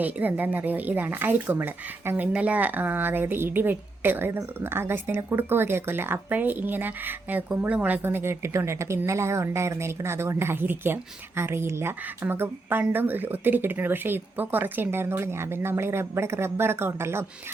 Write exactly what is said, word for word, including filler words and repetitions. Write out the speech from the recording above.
ഇതെന്താണെന്നറിയോ? ഇതാണ് അരിക്കുമിള്. ഞങ്ങൾ ഇന്നലെ, അതായത് ഇടിവെട്ട്, അതായത് ആകാശത്തിന് കുടുക്കോ കേൾക്കുമല്ലോ, അപ്പോഴേ ഇങ്ങനെ കുമിള് മുളയ്ക്കുമെന്ന് കേട്ടിട്ടുണ്ട് കേട്ടോ. അപ്പോൾ ഇന്നലെ അത് ഉണ്ടായിരുന്നു, എനിക്കൊന്നും അതുകൊണ്ടായിരിക്കാം, അറിയില്ല. നമുക്ക് പണ്ടും ഒത്തിരി കിട്ടിയിട്ടുണ്ട്, പക്ഷേ ഇപ്പോൾ കുറച്ചേ ഉണ്ടായിരുന്നുള്ളൂ. ഞാൻ പിന്നെ നമ്മൾ ഈ റബ്ബറൊക്കെ റബ്ബറൊക്കെ ഉണ്ടല്ലോ.